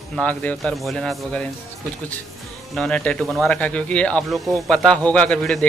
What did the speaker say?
नाग देवता और भोलेनाथ वगैरह कुछ कुछ इन्होंने टैटू बनवा रखा है, क्योंकि आप लोग को पता होगा अगर वीडियो।